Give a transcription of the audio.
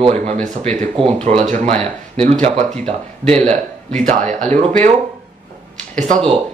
Come ben sapete, contro la Germania nell'ultima partita dell'Italia all'Europeo. È stato